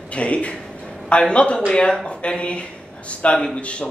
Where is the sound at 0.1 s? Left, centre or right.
Left.